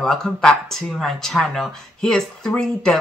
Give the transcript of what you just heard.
Welcome back to my channel. Here's three.